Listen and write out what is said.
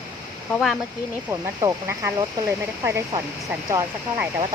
เพราะว่าเมื่อกี้นี้ฝนมันตกนะคะ รถก็เลยไม่ได้ค่อยได้สัญจรสักเท่าไหร่แต่ว่า